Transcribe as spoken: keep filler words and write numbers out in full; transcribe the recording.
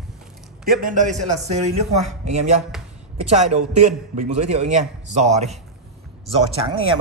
Tiếp đến đây sẽ là series nước hoa anh em nhé. Cái chai đầu tiên mình muốn giới thiệu anh em, giò đi, giò trắng anh em.